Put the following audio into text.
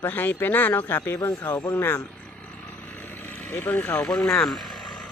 ไปให้ไปหน้าเนาะค่ะ ไปเบิ่งเขาเบิ่งน้ำ ไปเบิ่งเขาเบิ่งน้ำ